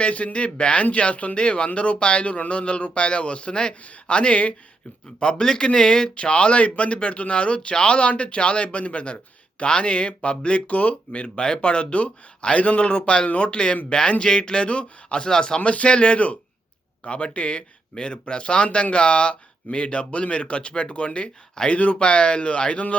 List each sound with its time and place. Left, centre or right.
0.0 s a man's voice: left
5.2 s a man's voice: left
11.3 s a man's voice: left